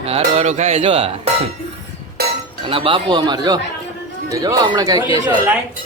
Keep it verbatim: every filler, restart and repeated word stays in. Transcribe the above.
હારું હારું ખાય જો આ. અને આ બાપુ અમારે જો જો હમણાં કઈ કહે છે. લાઈક.